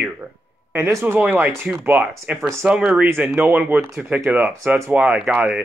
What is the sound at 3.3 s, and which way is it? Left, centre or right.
Speech, right.